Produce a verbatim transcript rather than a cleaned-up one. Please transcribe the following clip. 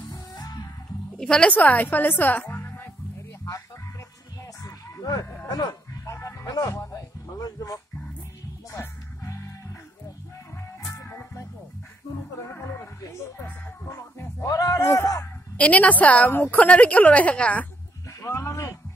ইফালে চোৱা, ইফালে চোৱা। এনে নাচা, মুখখন আৰু কিয় লৰাই থাকা?